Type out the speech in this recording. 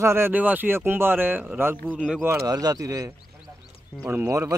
सारे देवासी है, कुंभार है, राजपूत, मेघवाल, हर जाति रहे। पण मोर।